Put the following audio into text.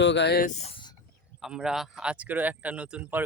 তো গাইস, আমরা আজকেরও একটা নতুন পর্ব।